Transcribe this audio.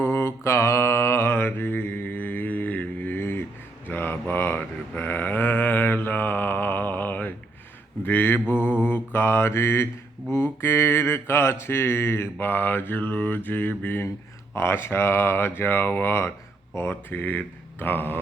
কারে যাবার বেলায়, দেব কারে বুকের কাছে বাজলো যে বীণ আসা যাওয়ার পথের।